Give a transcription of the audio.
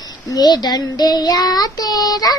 ये डंडिया तेरा।